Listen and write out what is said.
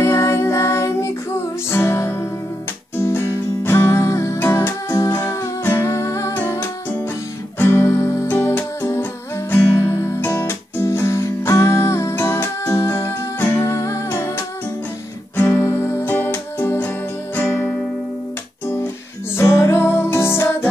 Hayaller mi kursam? Zor olsa da.